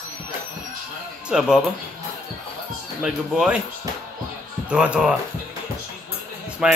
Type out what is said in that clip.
What's up, Bubba? My good boy. Doa, doa. It's my